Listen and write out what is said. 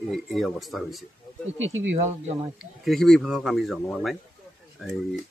এই অৱস্থা হৈছে। কৃষি বিভাগক জনাইছে? কৃষি বিভাগক আমি জনোৱা নাই। এই।